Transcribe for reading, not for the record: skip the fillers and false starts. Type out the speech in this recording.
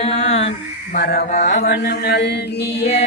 மறவாவனம் நல்கிய.